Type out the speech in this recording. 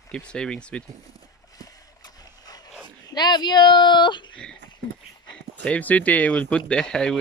Keep saving, sweetie. Love you! Save, sweetie. I will put the. I will.